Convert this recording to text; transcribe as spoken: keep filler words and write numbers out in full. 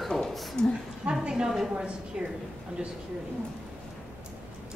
Coats. How did they know they weren't secured, under security?